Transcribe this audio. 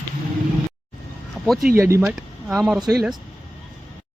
આ પહોંચી ગયા ડીમાર્ટ. આ અમારો શૈલેષ.